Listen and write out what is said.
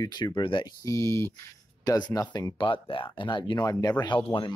YouTuber that he does nothing but that. And I've never held one in